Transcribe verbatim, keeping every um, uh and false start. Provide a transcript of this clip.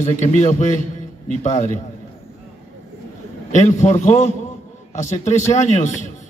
Desde que en vida fue mi padre. Él forjó hace trece años.